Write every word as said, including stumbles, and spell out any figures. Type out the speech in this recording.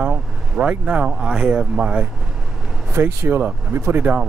Right now, I have my face shield up. Let me put it down.